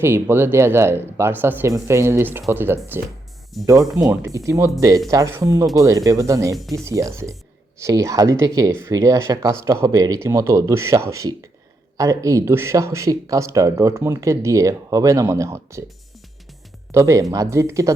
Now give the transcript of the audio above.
বলে দেয়া যায় বার্সা সেমিফাইনালিস্ট হতে যাচ্ছে। ডর্টমুন্ড ইতিমধ্যে 4-0 গোলের ব্যবধানে পিছিয়ে আছে। সেই হালি থেকে ফিরে আসা কাজটা হবে রীতিমতো দুঃসাহসিক। আর এই দুঃসাহসিক কাজটা ডর্টমুন্ডকে দিয়ে হবে না মনে হচ্ছে। তবে মাদ্রিদকে।